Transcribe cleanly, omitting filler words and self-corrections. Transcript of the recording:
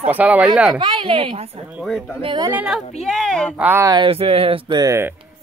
Pasar a bailar. Baile. Me duelen los pies. Ah, ese es este.